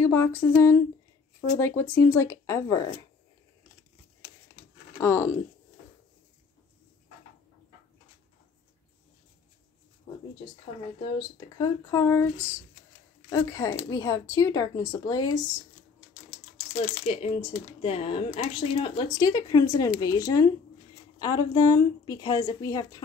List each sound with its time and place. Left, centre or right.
0.0 s speech: centre
5.0 s speech: centre
11.1 s speech: centre
13.3 s speech: centre
16.9 s speech: left